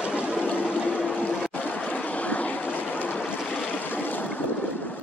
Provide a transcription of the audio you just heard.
(no speech)